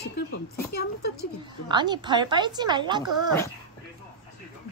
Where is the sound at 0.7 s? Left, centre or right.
Left.